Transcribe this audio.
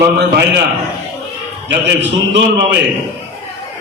ভাইরা যাতে সুন্দরভাবে।